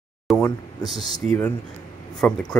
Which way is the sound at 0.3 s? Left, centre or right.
Centre.